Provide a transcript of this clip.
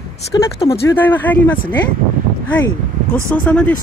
少なくとも10台は入りますね。はい。ごちそうさまでした。